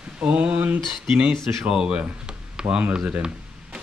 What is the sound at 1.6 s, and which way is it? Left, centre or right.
Speech, right.